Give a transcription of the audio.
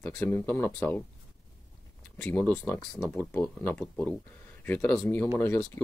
Tak jsem jim tam napsal přímo do Snuggs na podporu, že teda z mýho manažerského